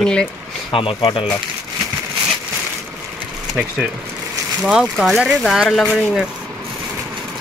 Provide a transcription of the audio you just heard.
ஆமாம், காட்டனில். Next. Wow, கலரே வேற லெவலுங்க.